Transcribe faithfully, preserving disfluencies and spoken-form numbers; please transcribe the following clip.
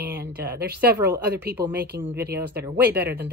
And uh, there's several other people making videos that are way better than